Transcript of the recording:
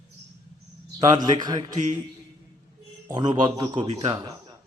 তার লেখা একটি অনবদ্য কবিতা।